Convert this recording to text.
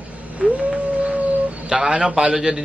Tsaka ano, follow nyo din.